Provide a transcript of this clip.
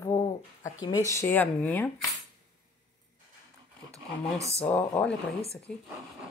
Vou aqui mexer a minha. Eu tô com a mão só. Olha pra isso aqui.